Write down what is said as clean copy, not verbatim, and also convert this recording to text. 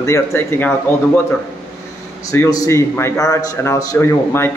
They are taking out all the water. So you'll see my garage and I'll show you my